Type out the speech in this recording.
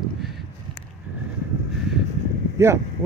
Yeah.